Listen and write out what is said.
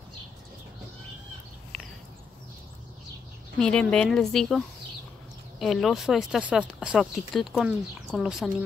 Miren, ven, les digo. El oso, esta es su actitud con los animales.